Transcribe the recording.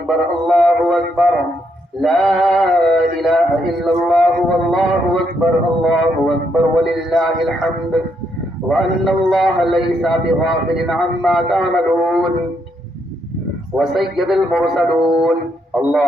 أكبر، الله أكبر، لا إله إلا الله، والله أكبر، الله أكبر، ولله الحمد، وأن الله ليس بغافل عما تعملون، وسيد المرسلون. الله.